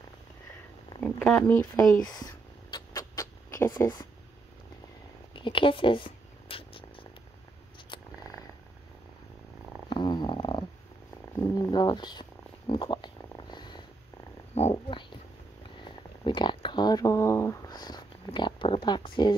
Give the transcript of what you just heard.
We got meat face. Kisses. Get kisses. Oh, loves. Okay. All right. We got cuddles. We got fur boxes.